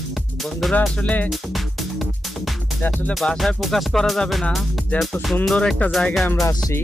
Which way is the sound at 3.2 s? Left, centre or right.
Left.